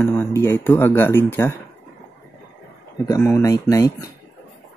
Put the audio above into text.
Teman-teman, dia itu agak lincah, agak mau naik-naik.